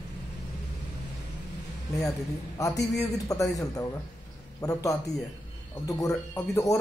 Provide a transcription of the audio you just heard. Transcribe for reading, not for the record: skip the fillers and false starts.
नहीं आती थी, आती भी होगी तो पता नहीं चलता होगा, पर अब तो आती है। अब तो गोरा, अभी तो और।